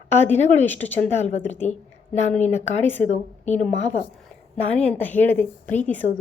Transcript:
ಆ ದಿನಗಳು ಎಷ್ಟು ಚಂದ ಅಲ್ವಾ ಧೃತಿ? ನಾನು ನಿನ್ನ ಕಾಡಿಸೋದು, ನೀನು ಮಾವ ನಾನೇ ಅಂತ ಹೇಳದೆ ಪ್ರೀತಿಸೋದು.